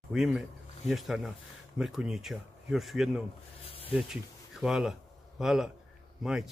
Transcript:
U ime mještana Mrkonjića još jednom reći hvala, hvala majci.